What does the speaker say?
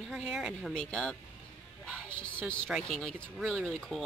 Her hair and her makeup, it's just so striking. Like, it's really, really cool.